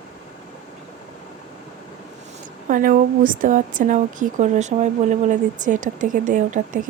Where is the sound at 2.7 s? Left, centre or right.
Right.